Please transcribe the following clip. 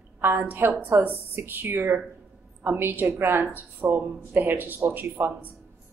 and helped us secure a major grant from the Heritage Lottery Fund.